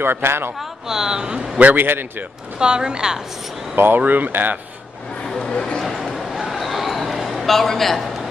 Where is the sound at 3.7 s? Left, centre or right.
Right.